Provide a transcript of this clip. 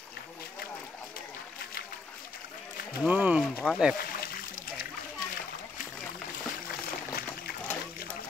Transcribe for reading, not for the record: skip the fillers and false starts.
Quá đẹp.